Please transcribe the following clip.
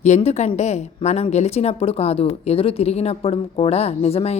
ఎందుకంటే మనం గెలిచినప్పుడు కాదు, ఎదురు తిరిగినప్పుడు కూడా నిజమైన.